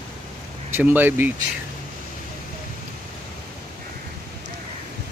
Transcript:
Chimbai beach.